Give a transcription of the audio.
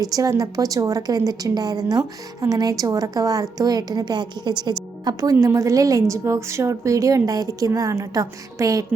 തിരിച്ച് വന്നപ്പോൾ ചോറൊക്കെ വെന്തിട്ടുണ്ടായിരുന്നു. അങ്ങനെ ചോറൊക്കെ വാർത്തു, ഏട്ടന് പാക്കൊക്കെ ചെയ്തു. അപ്പോൾ ഇന്ന് മുതൽ lunch box short video ഉണ്ടായിരിക്കുന്നതാണ് കേട്ടോ. അപ്പോൾ ഏട്ടൻ.